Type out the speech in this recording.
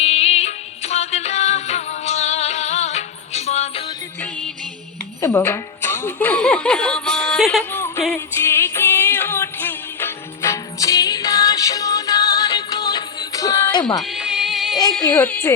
পাগলা হাওয়া বাদল দিনে। এ বাবা। আমার মন জেগে ওঠে চেনা সোনার কোন এ মা, এ কি হচ্ছে?